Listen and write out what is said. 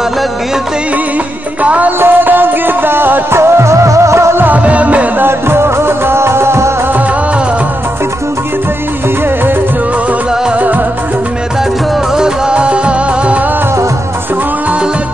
لڳدئی کالے رنگ دا چولا وے میݙا ڈھولا، کتھوں گھدئی اے چولا میݙا ڈھولا، سوہݨا